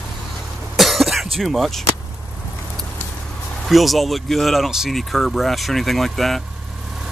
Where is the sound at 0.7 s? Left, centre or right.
Centre.